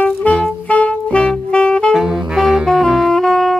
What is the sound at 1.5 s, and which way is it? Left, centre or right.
Saxophone, centre.